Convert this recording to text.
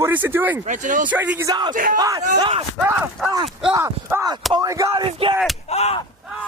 What is it doing? Reginald? He's stretching his arm! Ah, ah, ah, ah, ah, ah. Oh my God, he's scared! Ah, ah.